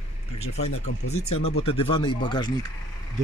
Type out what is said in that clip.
Także fajna kompozycja, no bo te dywany i bagażnik.